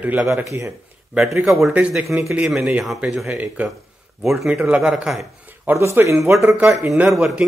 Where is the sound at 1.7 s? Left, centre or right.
Centre.